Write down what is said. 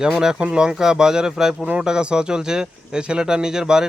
যেমন এখন লঙ্কা বাজারে প্রায় 15 টাকা শ চলছে। এই ছেলেটা নিজের বাড়ির।